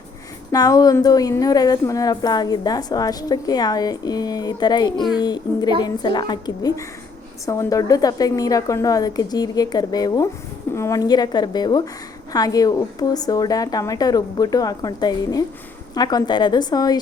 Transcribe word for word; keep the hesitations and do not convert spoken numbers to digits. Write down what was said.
ನಾವು ಒಂದು ಇನ್ನೂರೈವತ್ತು ಮುನ್ನೂರು ಹಪ್ಪಳ ಆಗಿದ್ದ. ಸೊ ಅಷ್ಟಕ್ಕೆ ಈ ಥರ ಈ ಇಂಗ್ರೀಡಿಯೆಂಟ್ಸ್ ಎಲ್ಲ ಹಾಕಿದ್ವಿ. ಸೊ ಒಂದು ದೊಡ್ಡ ತಪ್ಪಲೆಗೆ ನೀರು ಹಾಕ್ಕೊಂಡು ಅದಕ್ಕೆ ಜೀರಿಗೆ, ಕರಿಬೇವು, ಒಣಗಿರೋ ಕರಿಬೇವು, ಹಾಗೆ ಉಪ್ಪು, ಸೋಡಾ, ಟೊಮೆಟೊ ರುಬ್ಬಿಟ್ಟು ಹಾಕ್ಕೊಳ್ತಾ ಇದ್ದೀನಿ, ಹಾಕ್ಕೊತಾ ಇರೋದು. ಸೊ.